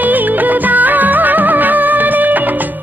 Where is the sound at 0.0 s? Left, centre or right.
Right.